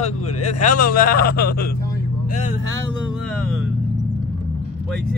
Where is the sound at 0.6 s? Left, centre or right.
Left.